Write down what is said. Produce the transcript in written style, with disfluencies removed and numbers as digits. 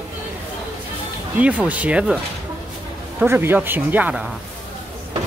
衣服、鞋子都是比较平价的啊。